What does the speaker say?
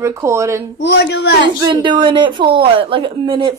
Recording. What He's been doing it for what, like a minute.